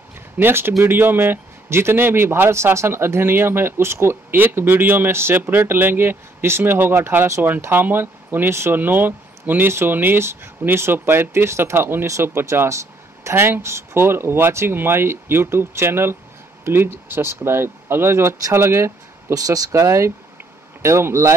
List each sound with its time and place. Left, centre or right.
0.4 s a man's voice: right
19.3 s a man's voice: right